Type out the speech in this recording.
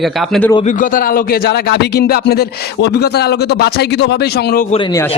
কাকা, আপনাদের অভিজ্ঞতার আলোকে যারা গাভী কিনবে, আপনাদের অভিজ্ঞতার আলোকে তো বাছাইকৃতভাবেই সংগ্রহ করে নিয়ে আসে।